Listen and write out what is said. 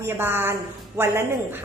ยาบาลวันละ